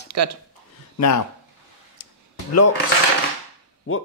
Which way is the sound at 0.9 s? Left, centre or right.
Left.